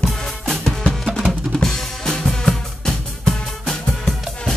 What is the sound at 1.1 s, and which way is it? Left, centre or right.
Drum kit, centre.